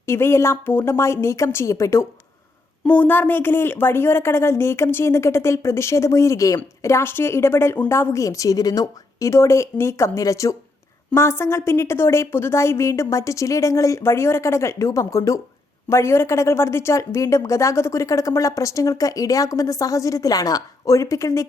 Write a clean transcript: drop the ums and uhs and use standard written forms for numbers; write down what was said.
ഇവയെല്ലാം പൂർണ്ണമായി നീക്കം ചെയ്യപ്പെട്ടു. മൂന്നാർ മേഖലയിൽ വഴിയോരക്കടകൾ നീക്കം ചെയ്യുന്ന ഘട്ടത്തിൽ പ്രതിഷേധമുയരുകയും രാഷ്ട്രീയ ഇടപെടൽ ഉണ്ടാവുകയും ചെയ്തിരുന്നു. ഇതോടെ നീക്കം നിലച്ചു. മാസങ്ങൾ പിന്നിട്ടതോടെ പുതുതായി വീണ്ടും മറ്റു ചിലയിടങ്ങളിൽ വഴിയോരക്കടകൾ രൂപം കൊണ്ടു. വഴിയോരക്കടകൾ വർദ്ധിച്ചാൽ വീണ്ടും ഗതാഗതക്കുരുക്കടക്കമുള്ള പ്രശ്നങ്ങൾക്ക് ഇടയാകുമെന്ന സാഹചര്യത്തിലാണ് ഒഴിപ്പിക്കൽ.